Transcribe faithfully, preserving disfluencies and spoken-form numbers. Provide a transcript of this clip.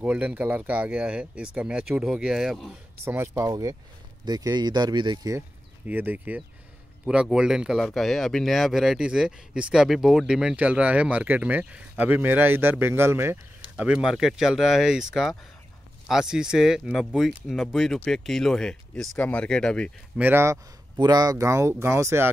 Golden colour का आ गया है, इसका मैच्योर्ड हो गया है, अब समझ पाओगे। देखिए इधर भी देखिए, ये देखिए पूरा गोल्डन कलर का है। अभी नया वैरायटी से इसका अभी बहुत डिमांड चल रहा है मार्केट में। अभी मेरा इधर बंगाल में अभी मार्केट चल रहा है इसका अस्सी से नब्बे नब्बे रुपये किलो है इसका मार्केट। अभी मेरा पूरा गांव गांव से आ।